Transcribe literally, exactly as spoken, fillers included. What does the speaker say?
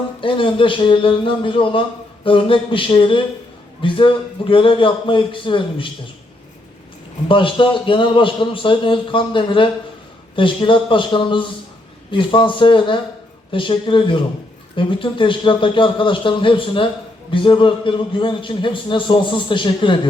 En önde şehirlerinden biri olan örnek bir şehri bize bu görev yapma yetkisi verilmiştir. Başta Genel Başkanım Sayın Mehmet Kandemir'e, Teşkilat Başkanımız İrfan Seven'e teşekkür ediyorum. Ve bütün teşkilattaki arkadaşların hepsine bize verdikleri bu güven için hepsine sonsuz teşekkür ediyorum.